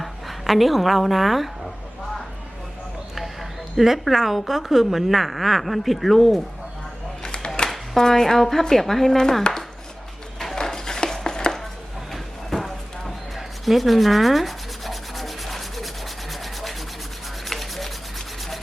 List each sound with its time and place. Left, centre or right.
0.0 s speech: centre
3.8 s speech: centre
7.2 s a sound: centre
7.7 s speech: centre
10.4 s a sound: centre
17.4 s rub: centre